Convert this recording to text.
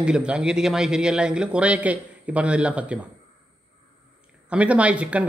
എങ്കിലും സാങ്കേതികമായി ശരിയല്ല എങ്കിലും കുറേയൊക്കെ ഈ പറഞ്ഞതെല്ലാം സത്യമാണ്. അമിതമായി ചിക്കൻ.